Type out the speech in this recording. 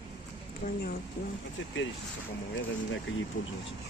Понятно. Оце перечница, по-моему, я даже не знаю, как ей пользоваться.